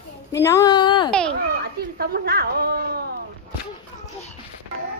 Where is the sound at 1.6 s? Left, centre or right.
Right.